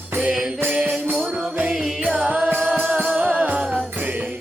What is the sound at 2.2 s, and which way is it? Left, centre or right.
Music, right.